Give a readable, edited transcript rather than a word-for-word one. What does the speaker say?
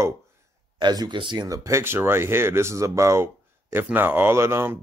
As you can see in the picture right here, this is about, if not all of them,